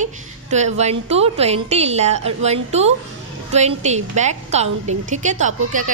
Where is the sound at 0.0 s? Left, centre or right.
Centre.